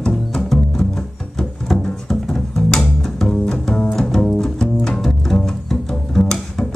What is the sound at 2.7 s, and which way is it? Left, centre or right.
Double bass, centre.